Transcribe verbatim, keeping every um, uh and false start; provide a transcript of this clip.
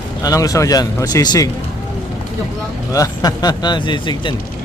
Anong gusto mo dyan? O sisig? Joke lang. Sisig dyan.